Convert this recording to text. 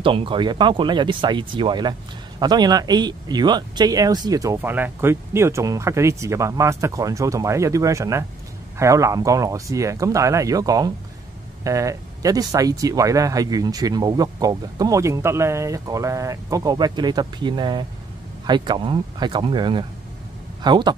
動佢嘅，包括咧有啲細緻位咧。嗱，當然啦，如果 JLC 嘅做法咧，佢呢度仲刻咗啲字噶嘛，Master Control，同埋咧有啲 version 咧係有藍鋼螺絲嘅。咁但係咧，如果講有啲細節位咧係完全冇喐過嘅。咁我認得咧一個咧嗰個 regulator pin 咧係咁樣嘅，係好特。